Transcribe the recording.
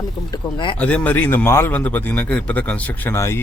கும்பிட்டுக்கோங்க. அதே மாதிரி இந்த மால் வந்து பார்த்தீங்கன்னாக்கா இப்போ தான் கன்ஸ்ட்ரக்ஷன் ஆகி.